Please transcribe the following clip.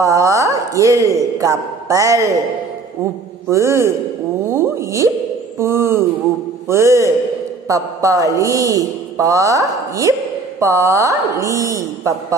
ப இல் கப்பல். உப்பு உ இப்பு உப்பு. பப்பாளி ப இப் பா லி பப்பா.